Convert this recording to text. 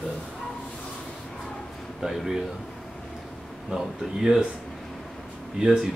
Diarrhea. Now the ears you